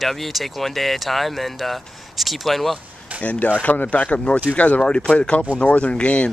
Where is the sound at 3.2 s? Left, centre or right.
Left.